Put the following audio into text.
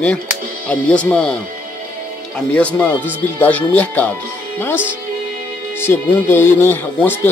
Né, a mesma visibilidade no mercado. Mas, segundo aí, né, algumas pessoas.